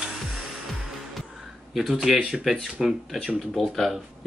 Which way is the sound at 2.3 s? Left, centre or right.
Centre.